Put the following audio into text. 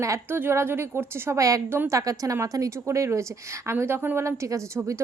এত জোরাজোরি করছে সবাই, একদম তাকাচ্ছে না, মাথা নিচু করেই রয়েছে। আমি তখন বললাম ঠিক আছে, ছবি তো।